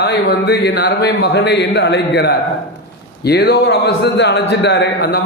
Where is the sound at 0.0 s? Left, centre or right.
Left.